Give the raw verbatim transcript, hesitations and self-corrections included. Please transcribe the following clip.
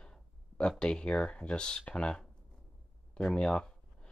Update here. It just kind of threw me off.